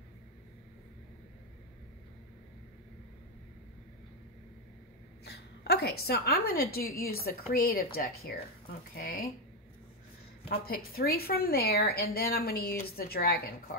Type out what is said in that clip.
Okay, so I'm going to use the creative deck here, okay? I'll pick three from there, and then I'm going to use the dragon card.